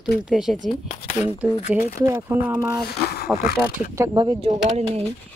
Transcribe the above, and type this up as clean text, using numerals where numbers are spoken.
তুলতে এসেছি, কিন্তু যেহেতু এখনও আমার অতটা ঠিকঠাকভাবে জোগাড় নেই।